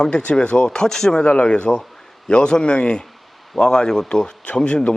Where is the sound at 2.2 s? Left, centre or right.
Left.